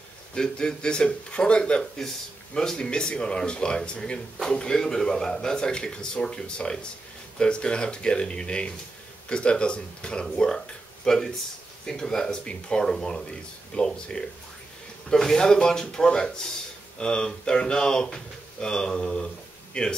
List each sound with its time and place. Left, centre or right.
0.3 s speech: centre